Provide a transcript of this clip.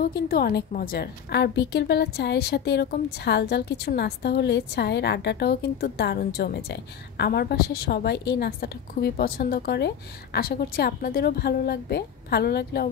কিন্তু অনেক মজার। আর বিকেলবেলা চায়ের সাথে এরকম ঝাল ঝাল কিছু নাস্তা হলে চায়ের আড্ডাটাও কিন্তু দারুণ জমে যায়। আমার বাসায় সবাই এই নাস্তাটা খুবই পছন্দ করে। আশা করছি আপনাদেরও ভালো লাগবে। ভালো লাগলে।